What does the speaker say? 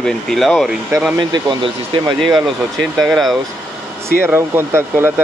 Ventilador. Internamente, cuando el sistema llega a los 80 grados, cierra un contacto la